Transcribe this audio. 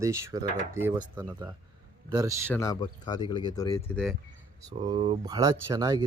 ಮಹದೇಶ್ವರರ ದೇವಸ್ಥಾನದ ದರ್ಶನ ಭಕ್ತಾದಿಗಳಿಗೆ ದೊರೆಯುತ್ತಿದೆ. ಸೊ ಬಹಳ ಚೆನ್ನಾಗಿದೆ.